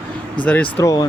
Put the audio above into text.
Зареєстрований.